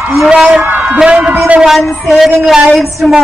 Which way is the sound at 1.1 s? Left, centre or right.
Right.